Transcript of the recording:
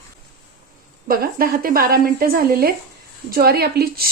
बघा, 10 ते 12 मिनिटं झालेले, ज्वारी आपली.